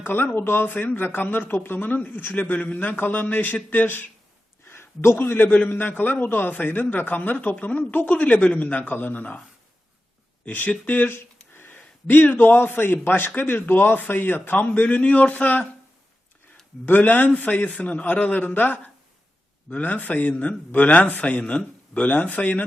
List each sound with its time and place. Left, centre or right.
0.0 s speech: left
4.7 s a sound: left
5.2 s a man's voice: left
10.4 s a man's voice: left
16.8 s a man's voice: left